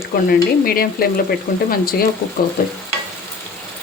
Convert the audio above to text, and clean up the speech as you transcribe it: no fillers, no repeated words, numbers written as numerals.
పెట్టుకోండి. మీడియం ఫ్లేమ్లో పెట్టుకుంటే మంచిగా కుక్ అవుతాయి.